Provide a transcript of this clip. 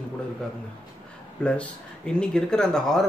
கூட இருக்காதுங்க. ப்ளஸ் இன்றைக்கி இருக்கிற அந்த ஹாரர்